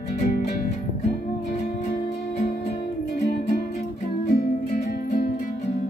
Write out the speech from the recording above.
Cambia, todo cambia.